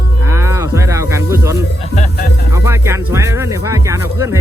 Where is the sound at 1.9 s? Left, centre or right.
Left.